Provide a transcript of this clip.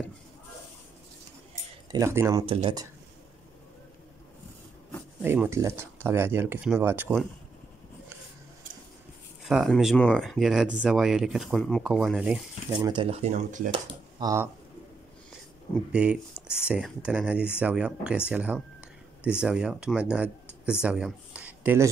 إلا خدينا مثلث، أي مثلث الطبيعة ديالو كيف ما بغات تكون، فالمجموع ديال هاد الزوايا اللي كتكون مكونة ليه، يعني مثلا خدينا مثلث A B C، مثلا هذه الزاوية القياس ديالها، دي الزاوية، ثم عندنا هاد الزاوية. إلا.